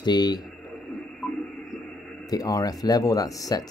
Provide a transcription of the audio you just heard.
The RF level that's set